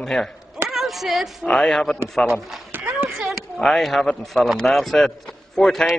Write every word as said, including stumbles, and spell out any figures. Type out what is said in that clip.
Here. Niall said four. I have it in film. Niall said four. I have it in film. Niall said four times.